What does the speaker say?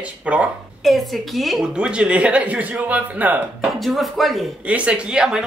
Pro. Esse aqui. O do Dileira e o de uva. Não. O de uva ficou ali. Esse aqui a mãe não.